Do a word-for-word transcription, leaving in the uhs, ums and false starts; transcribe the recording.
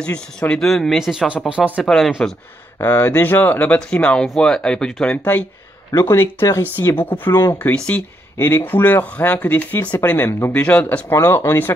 Asus sur les deux, mais c'est sûr à cent pour cent, c'est pas la même chose. Euh, déjà, la batterie, bah, on voit, elle est pas du tout à la même taille. Le connecteur ici est beaucoup plus long que ici. Et les couleurs, rien que des fils, c'est pas les mêmes. Donc déjà, à ce point-là, on est sûr.